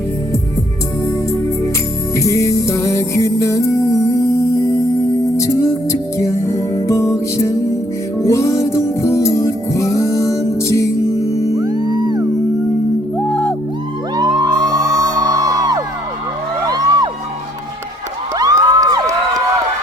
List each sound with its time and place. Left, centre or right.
2.1 s music: left
11.5 s music: right
13.1 s music: centre
14.2 s whoop: right
16.6 s music: right
18.3 s a sound: right